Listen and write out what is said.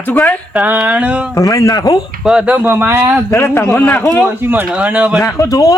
શું કહે? તાણ. ભમાઈ નાખું? બધો ભમાયા. એટલે તમને નાખું હું? મને નાખો જોવો.